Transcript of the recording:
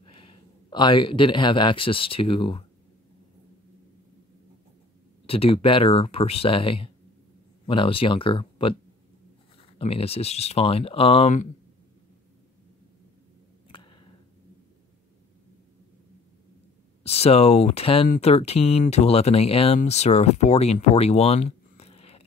I didn't have access to do better, per se, when I was younger, but I mean, it's just fine. So 10:13 to 11 a.m., Surah 40 and 41.